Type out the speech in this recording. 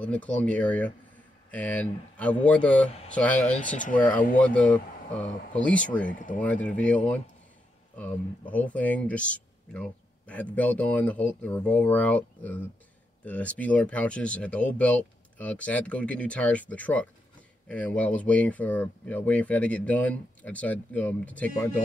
Live in the Columbia area, and I wore so I had an instance where I wore the police rig, the one I did a video on. The whole thing, just, you know, I had the belt on, the revolver out, the speedloader pouches, I had the whole belt, because I had to go get new tires for the truck. And while I was waiting for that to get done, I decided to take my dog.